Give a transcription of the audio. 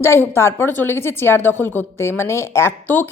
যাই হোক, তারপরে চলে গেছি চেয়ার দখল করতে, মানে এত।